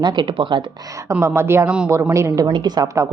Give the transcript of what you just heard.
கெட்டு போகாது. நம்ம மத்தியானம் 1 மணி 2 மணிக்கு சாப்பிட்டா.